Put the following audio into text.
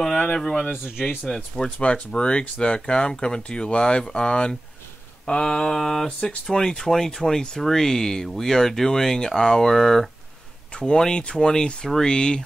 Going on, everyone? This is Jason at SportsBoxBreaks.com coming to you live on 6/20/2023. We are doing our 2023